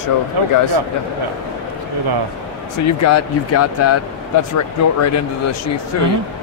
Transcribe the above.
Show the guys. Yeah. So you've got that. That's right, built right into the sheath too.